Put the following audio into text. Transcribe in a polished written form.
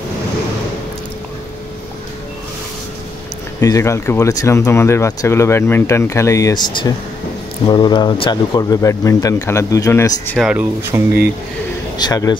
এই যে কালকে বলেছিলাম তোমাদের বাচ্চাগুলো ব্যাডমিন্টন খেলেই এসছে, এবার ওরা চালু করবে ব্যাডমিন্টন খেলা। দুজন এসছে, আরু সঙ্গী সাগরে।